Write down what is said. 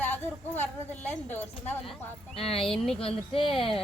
அது இருக்கும் வர்றதில்லை, இந்த வருஷம் தான் வந்து பார்த்தோம். இன்னைக்கு வந்துட்டு.